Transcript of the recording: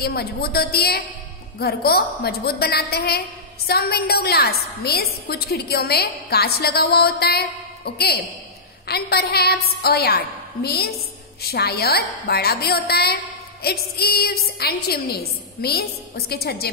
ये मजबूत होती है, घर को मजबूत बनाते हैं। Some window glass means कुछ खिड़कियों में कांच लगा हुआ होता है। Okay, and perhaps a yard means शायद बाड़ा भी होता है। Its eaves and chimneys means उसके छज्जे।